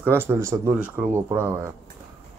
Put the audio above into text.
Раскрашено лишь одно лишь крыло правое.